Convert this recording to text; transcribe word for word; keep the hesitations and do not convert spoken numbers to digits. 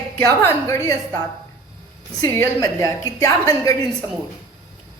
इतक्या भानगडी असतात सिरियलमधल्या की त्या भानगडींसमोर.